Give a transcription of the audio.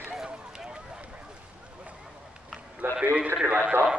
Left field, turn your lights off.